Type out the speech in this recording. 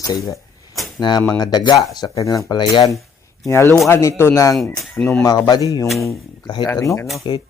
Na mga daga sa kanilang palayan. Hinaluan ito ng ano, mga kabady, yung kahit ano, kahit